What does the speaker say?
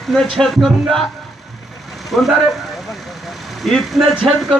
इतने छेद करूंगा। कोणता रे? इतने छेद।